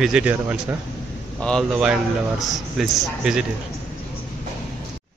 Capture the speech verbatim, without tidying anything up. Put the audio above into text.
Visit here once, huh? All the wine lovers, please visit here.